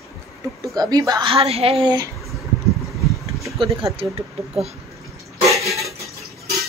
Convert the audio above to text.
टुक टुक अभी बाहर है, टुक टुक को दिखाती हूँ, टुक टुक को।